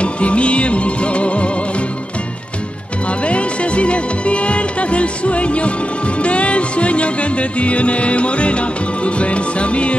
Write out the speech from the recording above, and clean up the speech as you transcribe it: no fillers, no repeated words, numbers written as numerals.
Sentimiento. A ver si así despiertas del sueño que entretiene, morena, tu pensamiento.